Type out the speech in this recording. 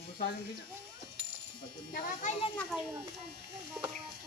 Nakakailan na kayo?